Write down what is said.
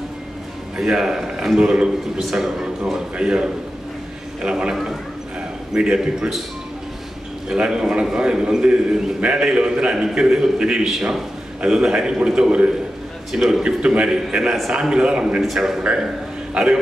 ஐயா அன்பு அவர்களுக்கும், பிரசாத் அவர்களுக்கும், அவருக்கு ஐயா அவர்களுக்கும் எல்லாம் வணக்கம். மீடியா பீப்புள்ஸ் எல்லாருக்கும் வணக்கம். இது வந்து இந்த மேடையில் வந்து நான் நிற்கிறதே ஒரு பெரிய விஷயம். அது வந்து ஹரி கொடுத்த ஒரு சின்ன ஒரு கிஃப்ட் மாதிரி. ஏன்னா சாமியில் தான் நம்ம நினச்சாலும் கூட அதுக்கு.